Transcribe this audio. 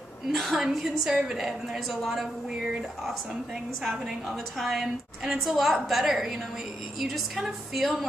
Non-conservative, and there's a lot of weird, awesome things happening all the time, and it's a lot better, you know, you just kind of feel more.